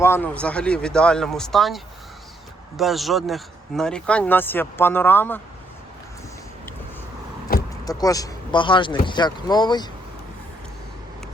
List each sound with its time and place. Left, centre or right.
0.0 s speech: centre
7.5 s vehicle: left
7.9 s speech: centre